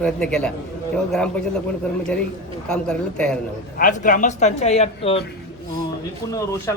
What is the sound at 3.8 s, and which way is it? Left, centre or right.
Speech, left.